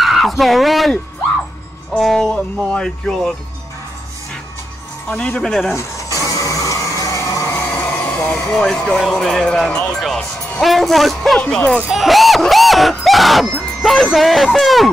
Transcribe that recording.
It's not right! Oh my god. I need a minute then. Oh, what is going on here then? Oh god. Oh my fucking god. That is awful!